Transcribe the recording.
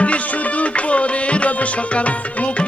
শুধু পরে রবে সরকার মুখ।